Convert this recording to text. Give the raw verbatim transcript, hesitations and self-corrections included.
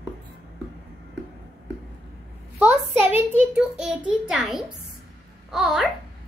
For seventy to eighty times or